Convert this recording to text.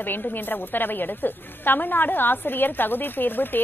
வேண்டும் என்ற உத்தரவை அடுத்து தமிழ்நாடு ஆசிரியர் தகுதித் தேர்வு.